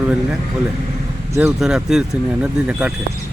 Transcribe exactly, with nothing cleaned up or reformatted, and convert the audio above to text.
ને ઓલે દેવધરા તીર્થની નદીને કાંઠે.